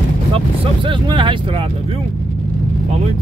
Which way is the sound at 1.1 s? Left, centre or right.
Centre.